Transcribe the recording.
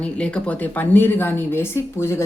లేకపోతే పన్నీరు కానీ వేసి పూజ.